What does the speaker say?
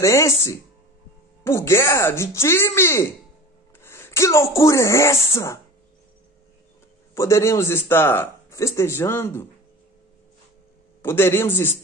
Por guerra de time. Que loucura é essa? Poderíamos estar festejando. Poderíamos